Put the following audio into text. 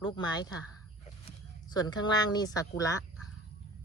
ลูกไม้ค่ะ ส่วนข้างล่างนี่ซากุระ